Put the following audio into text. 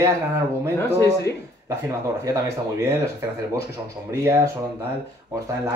Gana argumento. No, sí. La cinematografía también está muy bien, las escenas del bosque son sombrías, son tal. Cuando está en la